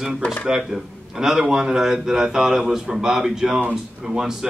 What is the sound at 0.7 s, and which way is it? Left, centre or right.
Speech, right.